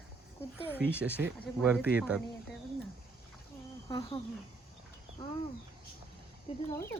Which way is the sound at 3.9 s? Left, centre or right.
Centre.